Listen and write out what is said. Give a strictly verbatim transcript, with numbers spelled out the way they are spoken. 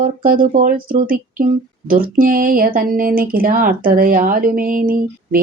ർക്കതുപോൽ ശ്രുതിക്കും ദുർജ്ഞേയ തന്നെ നിഖിലാർത്ഥതയാലുമേ നീ.